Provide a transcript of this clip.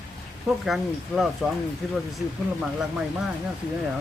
พวกกันรอบสองนี่คิดว่าสิซื้อผลไม้หลากไม้มาเนี่ยซื้อให้